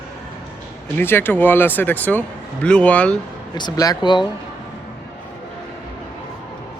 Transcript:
নিচে একটা ওয়াল আছে, দেখছো? Blue wall, it's black wall.